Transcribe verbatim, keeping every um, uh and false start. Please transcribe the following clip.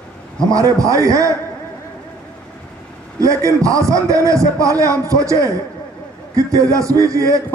हमारे भाई हैं, लेकिन भाषण देने से पहले हम सोचे कि तेजस्वी जी एक।